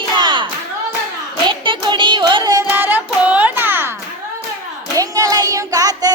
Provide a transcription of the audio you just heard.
எட்டுக்குடி ஒரு தர போனா எங்களையும் காத்த.